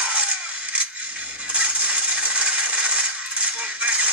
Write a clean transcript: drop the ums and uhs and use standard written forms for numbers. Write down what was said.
(no speech)